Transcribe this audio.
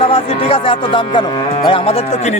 ঠিক আছে, এত দাম কেন ভাই? আমাদের তো কিনি।